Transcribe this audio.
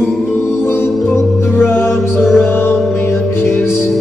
Who will put their arms around me and kiss